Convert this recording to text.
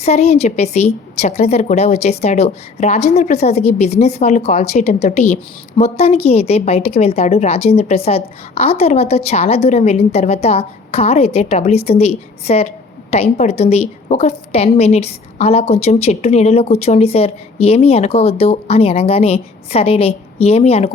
సరే అని చెప్పేసి చక్రధర్ కూడా వచ్చేస్తాడు. రాజేంద్ర ప్రసాద్కి బిజినెస్ వాళ్ళు కాల్ చేయడంతో మొత్తానికి అయితే బయటకు వెళ్తాడు రాజేంద్ర ప్రసాద్. ఆ తర్వాత చాలా దూరం వెళ్ళిన తర్వాత కార్ అయితే ట్రబుల్ ఇస్తుంది. సార్ టైం పడుతుంది, ఒక 10 మినిట్స్ అలా కొంచెం చెట్టు నీడలో కూర్చోండి సార్, ఏమీ అనుకోవద్దు అని అనగానే సరేలే ఏమీ అనుకో.